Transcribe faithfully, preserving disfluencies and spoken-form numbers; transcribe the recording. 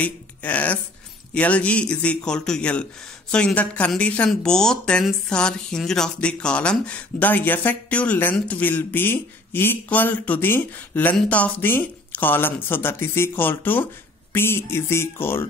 As L E is equal to L. So in that condition, both ends are hinged of the column. The effective length will be equal to the length of the column. So that is equal to P is equal